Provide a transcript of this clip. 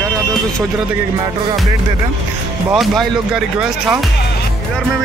रहा था तो सोच रहा था कि एक मेट्रो का अपडेट देते हैं। बहुत भाई लोग का रिक्वेस्ट था। इधर में भी।